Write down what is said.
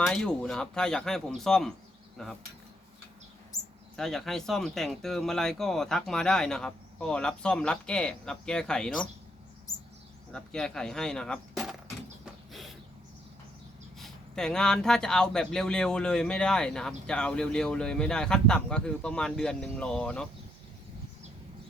ม้อยู่นะครับ ถ้าอยากให้ผมซ่อมนะครับ ถ้าอยากให้ซ่อมแต่งเติมอะไรก็ทักมาได้นะครับ ก็รับซ่อมรับแก้ไขเนาะ รับแก้ไขให้นะครับ แต่งานถ้าจะเอาแบบเร็วๆเลยไม่ได้นะครับ จะเอาเร็วๆเลยไม่ได้ขั้นต่ำก็คือประมาณเดือนหนึ่งรอเนาะ